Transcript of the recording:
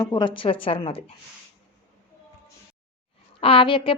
കുറച്ച് വെച്ചാൽ മതി. ആവിയൊക്കെ.